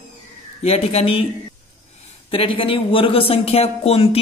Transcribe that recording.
या ठिकाणी. तर या ठिकाणी वर्गसंख्या कोणती?